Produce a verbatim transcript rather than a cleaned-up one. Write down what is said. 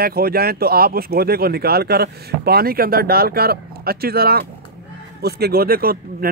हो जाएं तो आप उस गोदे को निकाल कर पानी के अंदर डालकर अच्छी तरह उसके गोदे को।